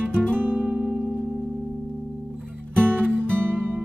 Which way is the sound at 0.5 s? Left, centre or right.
Right.